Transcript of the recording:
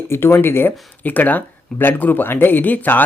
ఇటువంటిదే ఇక్కడ blood group అంటే ఇది చాలా.